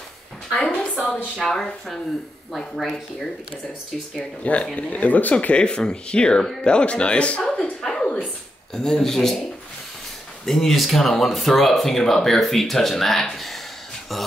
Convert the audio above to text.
I only saw the shower from like right here because I was too scared to walk in there. It looks okay from here. That looks nice. Like, oh, the tile is And then you just kind of want to throw up thinking about bare feet touching that.